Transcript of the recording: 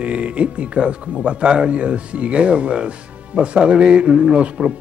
Épicas como batallas y guerras. Basadre nos